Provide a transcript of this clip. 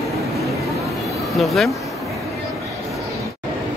No sé.